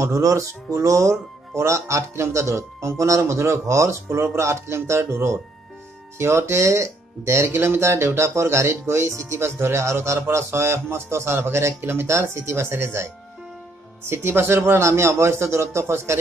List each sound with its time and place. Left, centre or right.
0.0 s speech: right